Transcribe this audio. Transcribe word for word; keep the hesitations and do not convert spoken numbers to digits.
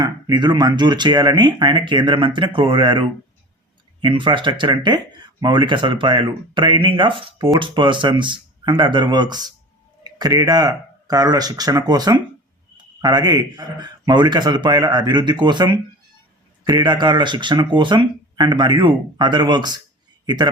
నిధులు మంజూరు చేయాలని ఆయన కేంద్ర మంత్రిని కోరారు. ఇన్ఫ్రాస్ట్రక్చర్ అంటే మౌలిక సదుపాయాలు. Training of sports persons and other works, క్రీడాకారుల శిక్షణ కోసం, అలాగే మౌలిక సదుపాయాల అభివృద్ధి కోసం, క్రీడాకారుల శిక్షణ కోసం అండ్ మరియు అదర్ వర్క్స్, ఇతర.